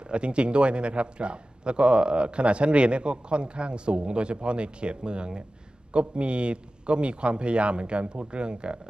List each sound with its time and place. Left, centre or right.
0.1 s speech: right